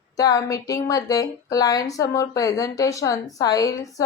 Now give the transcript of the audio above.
त्या मीटिंगमध्ये क्लायंटसमोर प्रेझेंटेशन साहिल.